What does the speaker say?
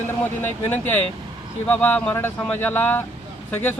नरेंद्र मोदींना एक विनंती आहे की बाबा, मराठा समाजाला सगळे.